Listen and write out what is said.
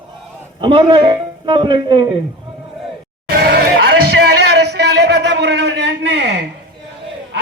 Amar Reddy. Arrest చేయాలి, arrest చేయాలి ప్రతాప్ రెడ్డి వెంటనే.